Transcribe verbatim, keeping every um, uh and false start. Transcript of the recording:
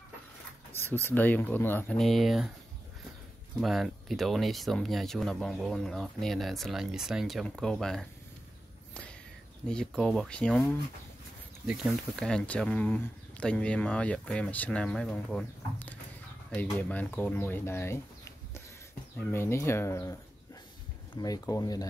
សួស្តីបងប្អូនទាំងអស់គ្នាបាទវីដេអូនេះសូមផ្ញើជូនដល់បងប្អូនទាំងអស់គ្នាដែលស្រឡាញ់វិស័យចិញ្ចឹមគោបាទនេះជាគោរបស់ខ្ញុំដែលខ្ញុំធ្វើការចិញ្ចឹមទិញវាមករយៈពេលមួយឆ្នាំហើយបងប្អូនហើយវាបានកូនមួយដែរហើយមេនេះមេកូនវាដែរ។